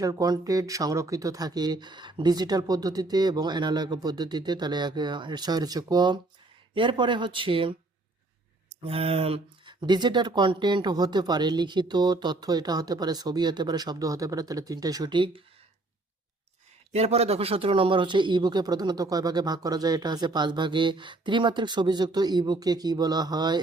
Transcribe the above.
Content সংরক্ষিত থাকে digital পদ্ধতিতে এবং অ্যানালগ পদ্ধতিতে, তাহলে 6 হচ্ছে ক। এরপরে হচ্ছে ডিজিটাল কন্টেন্ট হতে পারে লিখিত তথ্য, এটা হতে পারে ছবি হতে পারে, শব্দ হতে পারে, তাহলে তিনটাই সঠিক। এরপরে দেখো 17 নম্বর হচ্ছে ইবুকে প্রধানত কয় ভাগে ভাগ করা যায়? এটা হচ্ছে 5 ভাগে। ত্রিমাত্রিক ছবিযুক্ত ইবুককে কি বলা হয়?